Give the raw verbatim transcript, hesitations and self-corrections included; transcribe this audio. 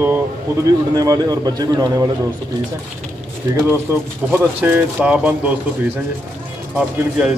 तो खुद भी उड़ने वाले और बच्चे भी उड़ाने वाले दोस्तों पीस हैं। ठीक है दोस्तों, बहुत अच्छे ताबंद दोस्तों पीस हैं ये। आपको इनकी।